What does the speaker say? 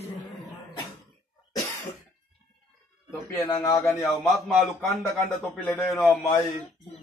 තොපිය නම් ආගනියව මත් මාළු කණ්ඩ කණ්ඩ තොපි ලෙඩ වෙනවමයි.